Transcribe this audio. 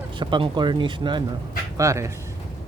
Sa pang cornice na ano, pares.